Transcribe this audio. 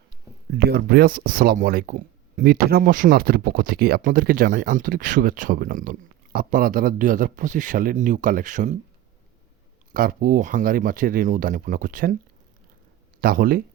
Deer ব্রিয়াস, আসসালামু আলাইকুম। মিথিলা মৎস্য নার্সারির পক্ষ থেকে আপনাদেরকে জানাই আন্তরিক শুভেচ্ছা অভিনন্দন। আপনারা যারা 2025 সালের নিউ কালেকশন কার্পু ও হাঙ্গারি মাছের রেণু দানিপোনা করছেন, তাহলে